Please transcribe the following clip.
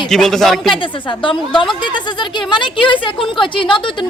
কি বলতেছে আরেকটু? ধমকাইতেছে স্যার, ধমক দিতেছে স্যার। কি মানে কি হইছে, কোন কইছি না 2-3।